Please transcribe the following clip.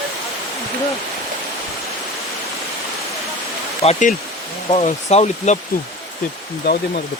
पाटील, सावलीत लप तू, ते जाऊ दे मग.